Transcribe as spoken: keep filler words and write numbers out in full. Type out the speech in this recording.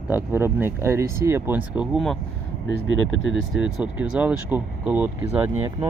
Так, виробник I R C, японська гума, десь біля п'ятдесяти відсотків залишку, колодки задні як нові.